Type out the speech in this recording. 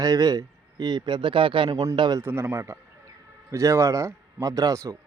Highway ఈ పెద్దకాకాని గుండా వెళ్తుందన్నమాట. విజయవాడ మద్రాసు.